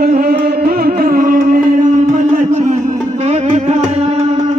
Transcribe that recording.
हो में राम लक्ष्मण को बिठाया।